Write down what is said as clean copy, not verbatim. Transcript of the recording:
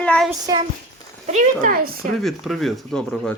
Привітайся. Привітайся. Привіт, привіт, добрий вечір.